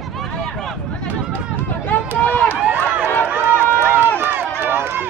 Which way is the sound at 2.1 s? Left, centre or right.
Left.